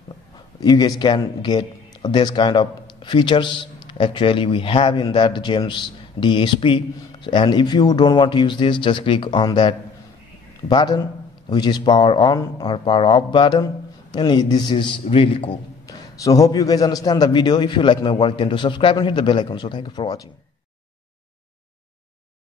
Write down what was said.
You guys can get this kind of features actually we have in that James DSP. And if you don't want to use this, just click on that button, which is power on or power off button, and this is really cool. So hope you guys understand the video. If you like my work, then do subscribe and hit the bell icon. So thank you for watching.